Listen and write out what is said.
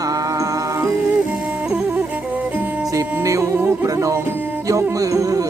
10 นิ้วประนมยกมือ